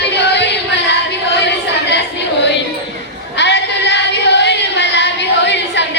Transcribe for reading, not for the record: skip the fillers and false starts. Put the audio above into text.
होईल, मला बी होईल, समजास बी होईल. अरे तुला बी होईल, मला बी होईल. समजा.